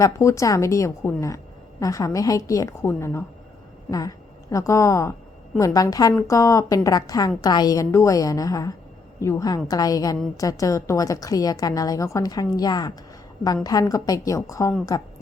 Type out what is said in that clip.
แบบพูดจาไม่ดีกับคุณนะคะ ไม่ให้เกียรติคุณนะเนาะ นะ แล้วก็เหมือนบางท่านก็เป็นรักทางไกลกันด้วยอะนะคะ อยู่ห่างไกลกันจะเจอตัวจะเคลียร์กันอะไรก็ค่อนข้างยาก บางท่านก็ไปเกี่ยวข้องกับ